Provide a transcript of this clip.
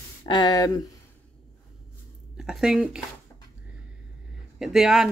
I think they are